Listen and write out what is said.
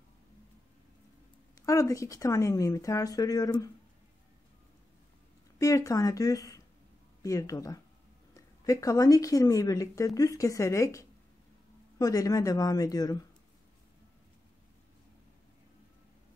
Aradaki iki tane ilmeğimi ters örüyorum. Bir tane düz, bir dola. Ve kalan iki ilmeği birlikte düz keserek modelime devam ediyorum.